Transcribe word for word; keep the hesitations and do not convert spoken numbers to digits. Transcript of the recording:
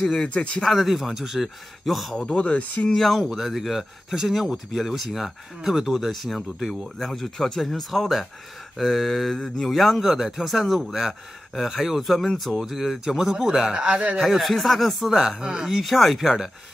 这个在其他的地方，就是有好多的新疆舞的这个跳新疆舞特别流行啊，特别多的新疆舞队伍，然后就跳健身操的，呃，扭秧歌的，跳扇子舞的，呃，还有专门走这个叫模特步的，啊对对，还有吹萨克斯的，一片一片的。